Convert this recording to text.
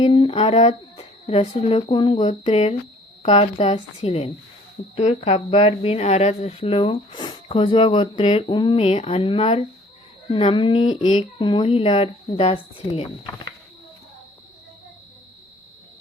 বিন আরাত রাসূল কোন গোত্রের কার দাস ছিলেন? উত্তর, খাব্বাব বিন আরাত রাসূল খোজোয়া গোত্রের উম্মে আনমার নাম্নী এক মহিলার দাস ছিলেন।